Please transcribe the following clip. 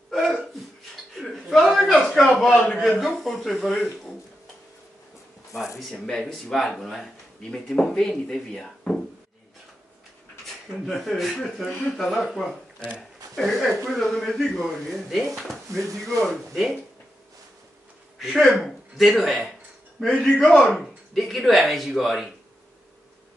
Fate cascare palle che dopo sei fresco. Vai, questi sono belli, questi valgono, eh. Li mettiamo in vendita e via. Questa l'acqua è quella di Medjugorje, eh. De? Medjugorje. De? Scemo. De dov'è? Medjugorje. De che dov'è Medjugorje?